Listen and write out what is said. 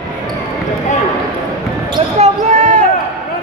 Let's go, Blue!